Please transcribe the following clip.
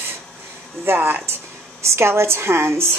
That skeletons.